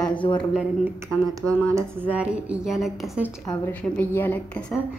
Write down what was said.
ዘወር ብለን እንቀመጥ በማለት ዛሬ እያለቀሰች አብርሽም እያለቀሰ።